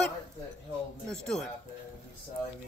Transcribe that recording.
Let's do it. He's selling me.